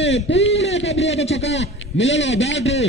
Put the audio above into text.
ପୁଣି ଏକ ବୃହତ ଛକା ମିଲନ ବ୍ୟାଟରୁ।